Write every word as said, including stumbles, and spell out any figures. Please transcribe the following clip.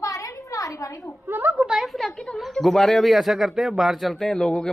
मम्मा गुब्बारे फुला के तो गुब्बारे अभी ऐसा करते हैं, बाहर चलते हैं लोगों के।